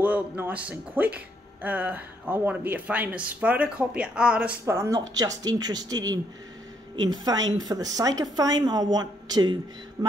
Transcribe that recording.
World nice and quick. I want to be a famous photocopier artist, but I'm not just interested in fame for the sake of fame. I want to